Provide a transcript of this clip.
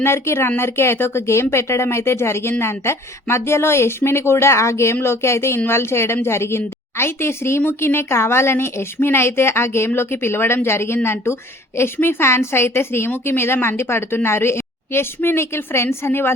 విన్నర్కి రన్నర్కి అయితే ఒక గేమ్ పెట్టడం అయితే జరిగిందంట. మధ్యలో యష్మిని కూడా ఆ గేమ్లోకి అయితే ఇన్వాల్వ్ చేయడం జరిగింది. అయితే శ్రీముఖినే కావాలని యష్మిని అయితే ఆ గేమ్లోకి పిలవడం జరిగిందంటూ యష్మి ఫ్యాన్స్ అయితే శ్రీముఖి మీద మండిపడుతున్నారు. యష్మి నిఖిల్ ఫ్రెండ్స్ అని.